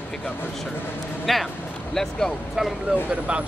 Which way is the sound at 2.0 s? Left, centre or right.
Centre.